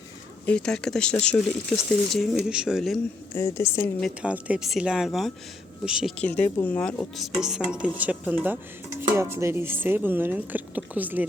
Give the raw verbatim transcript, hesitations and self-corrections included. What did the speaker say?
Evet arkadaşlar, şöyle ilk göstereceğim ürün şöyle e, desenli metal tepsiler var. Bu şekilde bunlar otuz beş santim çapında. Fiyatları ise bunların kırk dokuz lira.